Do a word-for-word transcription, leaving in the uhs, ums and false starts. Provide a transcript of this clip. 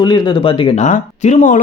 சொல்லியிருந்தது பாத்தீங்கன்னா, திருமாவளவன்.